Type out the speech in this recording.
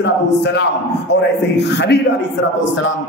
सलाम और ऐसे ही खलील अलैहिस्सलाम।